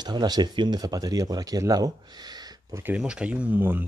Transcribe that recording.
Estaba la sección de zapatería por aquí al lado, porque vemos que hay un montón.